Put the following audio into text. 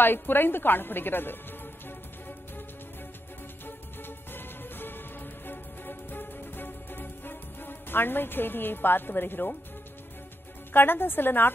குறைந்து காணப்படுகிறது. அண்மை செய்தியை பார்த்து வருகிறோம். கடந்த சில நாட்கள்.